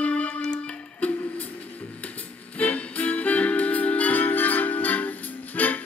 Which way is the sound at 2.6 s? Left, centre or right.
Left.